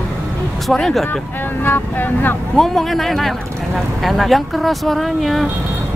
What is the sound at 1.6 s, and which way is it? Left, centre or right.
Speech, left.